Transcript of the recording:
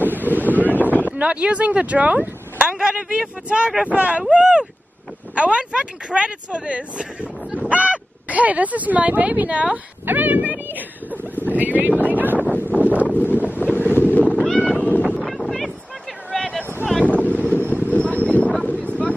Not using the drone? I'm gonna be a photographer! Woo! I want fucking credits for this! Ah! Okay, this is my baby now. Alright, I'm ready! Are you ready, Melina? Your face is fucking red as fuck. Fuck this, fuck this, fuck.